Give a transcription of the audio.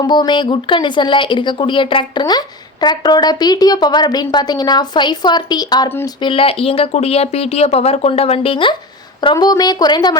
ரொம்பவுமே குட் கண்டிஷனில் இருக்கக்கூடிய டிராக்டருங்க. டிராக்டரோட பிடிஓ பவர் அப்படின்னு பார்த்தீங்கன்னா 540 ஆர்பிஎம் ஸ்பீடில் இயங்கக்கூடிய பிடிஓ பவர் கொண்ட வண்டிங்க. ரொம்பவுமே குறைந்த